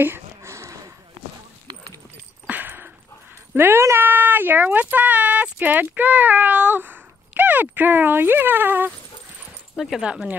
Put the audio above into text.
Luna, you're with us. Good girl. Good girl, yeah. Look at that manure.